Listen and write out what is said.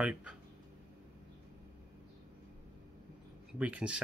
Hope we can